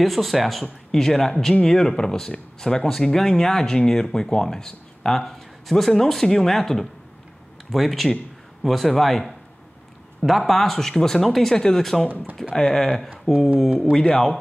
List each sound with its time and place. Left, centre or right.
0.0 s speech: centre